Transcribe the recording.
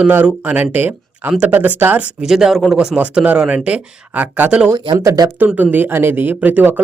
అని అంటే, అంత పెద్ద స్టార్స్ విజయ్ దేవరకొండ కోసం వస్తున్నారు అని అంటే ఆ కథలో ఎంత డెప్త్ ఉంటుంది అనేది ప్రతి ఒక్కరు.